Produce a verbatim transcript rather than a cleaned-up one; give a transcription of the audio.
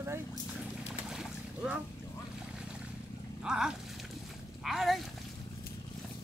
Đi. Được không? Nhỏ hả? Thả đi.